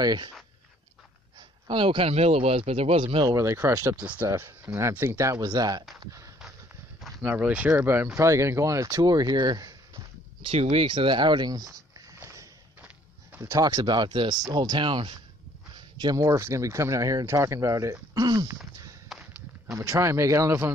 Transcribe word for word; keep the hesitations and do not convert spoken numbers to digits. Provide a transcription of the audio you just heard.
I don't know what kind of mill it was, but there was a mill where they crushed up this stuff, and I think that was that. I'm not really sure, but I'm probably gonna go on a tour here two weeks of the outing that talks about this whole town. Jim Worf is gonna be coming out here and talking about it. I'm gonna try and make it. I don't know if I'm